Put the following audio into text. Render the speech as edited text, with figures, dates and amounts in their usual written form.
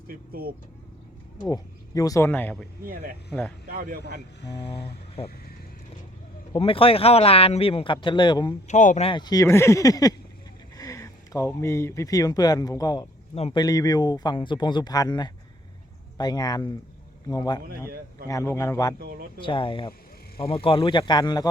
10สูบ โอ้อยู่โซนไหนครับพี่ เนี่ยแหละ เหรอ เจ้าเดียวกัน อ๋อครับ ผมไม่ค่อยเข้าลานพี่ผมขับเทรลเลอร์ ผมชอบนะอาชีพนี้ ก็มีพี่ๆเพื่อนๆผมก็นำไปรีวิวฝั่งสุพงสุพรรณนะ ไปงานงวัด นู้นน่ะเยอะ งานวงงานวัด โชว์รถด้วย ใช่ครับพอเมื่อก่อนรู้จักกันแล้วก็